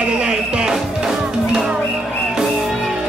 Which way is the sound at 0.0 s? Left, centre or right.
Right.